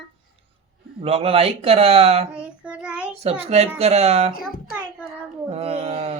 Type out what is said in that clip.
ब्लॉगला like करा, subscribe करा. Subscribe करा. हा.